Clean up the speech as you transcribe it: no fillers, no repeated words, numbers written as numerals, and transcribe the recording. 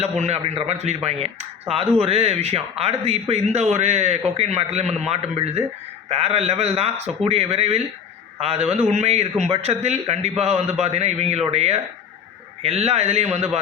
பொண்ணு அப்படின்ற மாதிரி சொல்லியிருப்பாங்க. ஸோ அது ஒரு விஷயம். அடுத்து இப்போ இந்த ஒரு கொக்கைன் மேட்டர்லையும் வந்து மாட்டும் பொழுது வேறு லெவல் தான். ஸோ கூடிய விரைவில் அது வந்து உண்மை இருக்கும் பட்சத்தில் கண்டிப்பாக வந்து பார்த்தீங்கன்னா இவங்களுடைய எல்லா இதுலேயும் வந்து.